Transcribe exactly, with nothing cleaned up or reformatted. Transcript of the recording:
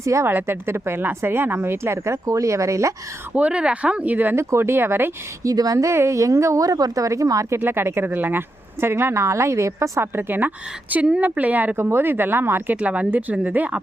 ஈஸியாக வளர்த்தெடுத்துட்டு போயிடலாம். சரியா? நம்ம வீட்டில் இருக்கிற கோழி அவரையில் ஒரு ரகம் இது வந்து கொடி அவரை. இது வந்து எங்கள் ஊரை பொறுத்த வரைக்கும் மார்க்கெட்டில் கிடைக்கிறது இல்லைங்க. சரிங்களா? நான்லாம் இதை எப்போ சாப்பிட்ருக்கேன்னா சின்ன பிள்ளையாக இருக்கும்போது இதெல்லாம் மார்க்கெட்டில் வந்துட்டு இருந்தது.